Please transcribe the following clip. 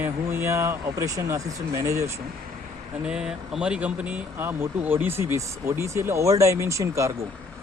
હું અહીંયા operation assistant manager છું અને અમારી કંપની આ મોટું ODC piece, ODC એટલે over dimension cargo.